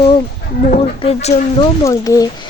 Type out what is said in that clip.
মুরগির জন্য মুরগি।